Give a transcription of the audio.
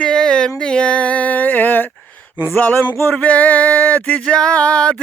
Diye zalim gurbeti.